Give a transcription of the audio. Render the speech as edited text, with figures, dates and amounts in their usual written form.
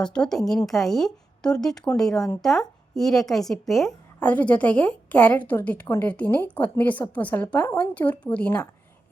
ಅಷ್ಟು ತೆಂಗಿನಕಾಯಿ, ತುರಿದಿಟ್ಕೊಂಡಿರೋಂಥ ಹೀರೆಕಾಯಿ ಸಿಪ್ಪೆ, ಅದ್ರ ಜೊತೆಗೆ ಕ್ಯಾರೆಟ್ ತುರಿದಿಟ್ಕೊಂಡಿರ್ತೀನಿ, ಕೊತ್ತಂಬರಿ ಸೊಪ್ಪು ಸ್ವಲ್ಪ, ಒಂಚೂರು ಪುದೀನ.